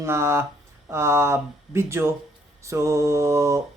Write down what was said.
video. So